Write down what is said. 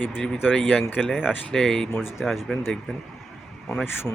ইবরির ভিতরে ইয়াংকেলে আসলে এই মসজিদে আসবেন, দেখবেন অনেক সুন্দর।